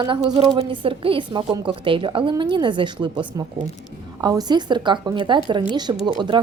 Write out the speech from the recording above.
На глазуровані сирки із смаком коктейлю, але мені не зайшли по смаку. А у цих сирках, пам'ятаєте, раніше було одразу.